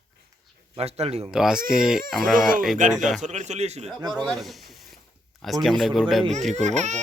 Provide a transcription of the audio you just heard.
তো আজকে আমরা এই গরুটা বিক্রি করব।